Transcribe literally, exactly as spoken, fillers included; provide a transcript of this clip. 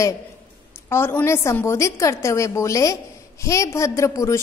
और उन्हें संबोधित करते हुए बोले, हे भद्र पुरुष।